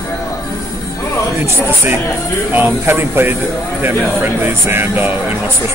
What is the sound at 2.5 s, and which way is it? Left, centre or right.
Speech, right.